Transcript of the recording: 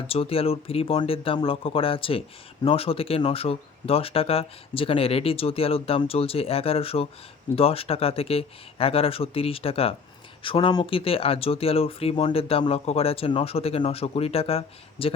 জ্যোতি আলুর ফ্রি বন্ডের দাম লক্ষ্য করা আছে 900 থেকে 910 টাকা, যেখানে রেডি জ্যোতি আলুর দাম চলছে 1110 টাকা থেকে 1130 টাকা। সোনামুখীতে আর জ্যোতি আলুর ফ্রি বন্ডের দাম লক্ষ্য করা যাচ্ছে 900 থেকে 920 টাকা, যেখানে।